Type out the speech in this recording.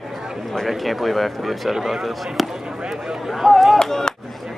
Like, I can't believe I have to be upset about this.